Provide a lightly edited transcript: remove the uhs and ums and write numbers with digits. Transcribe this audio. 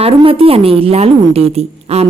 చారుమతి అనే ఇల్లాలు ఉండేది. ఆమె